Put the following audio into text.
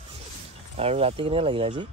আৰু ৰাতি কেনেকুৱা লাগিলে আজি?